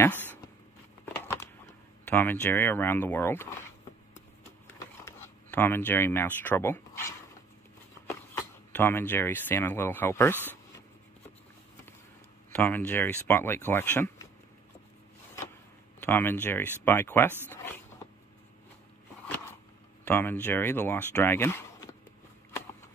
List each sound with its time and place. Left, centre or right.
0.0 s a sound: centre
2.0 s speech: centre
4.7 s speech: centre
12.5 s speech: centre
16.0 s speech: centre
20.1 s speech: centre